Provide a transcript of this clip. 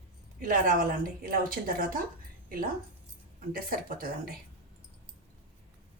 ఇలా రావాలండి. ఇలా వచ్చిన తర్వాత ఇలా అంటే సరిపోతుందండి.